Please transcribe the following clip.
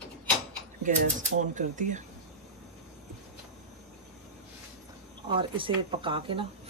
Gas on कर दिया और इसे पका के ना।